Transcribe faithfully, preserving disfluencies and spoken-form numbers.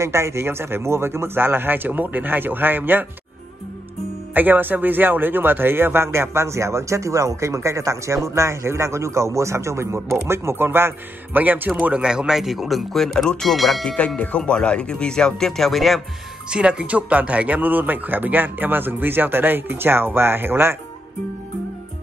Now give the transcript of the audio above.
Nhanh tay thì anh em sẽ phải mua với cái mức giá là hai triệu mốt đến hai triệu hai em nhé. Anh em xem video nếu như mà thấy vang đẹp, vang rẻ, vang chất thì vui lòng kênh bằng cách là tặng cho em nút like. Nếu đang có nhu cầu mua sắm cho mình một bộ mic, một con vang mà anh em chưa mua được ngày hôm nay thì cũng đừng quên ấn nút chuông và đăng ký kênh để không bỏ lỡ những cái video tiếp theo bên em. Xin là kính chúc toàn thể anh em luôn luôn mạnh khỏe, bình an. Em dừng video tại đây. Kính chào và hẹn gặp lại.